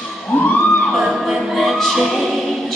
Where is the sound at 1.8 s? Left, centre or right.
Centre.